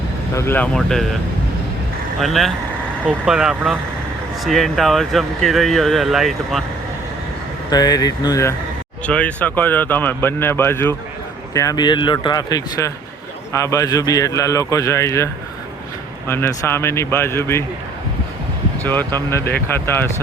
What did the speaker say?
ઢગલા મોટે છે. અને ઉપર આપણો સીએન ટાવર ચમકી રહ્યો છે લાઇટમાં, તો એ રીતનું છે. જોઈ શકો છો તમે બંને બાજુ, ત્યાં બી એટલો ટ્રાફિક છે, આ બાજુ બી એટલા લોકો જાય છે અને સામેની બાજુ બી જો તમને દેખાતા હશે.